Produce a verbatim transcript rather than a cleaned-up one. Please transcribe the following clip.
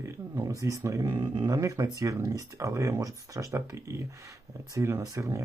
Ну, звісно, і на них націленість, але може страждати і цивільне населення.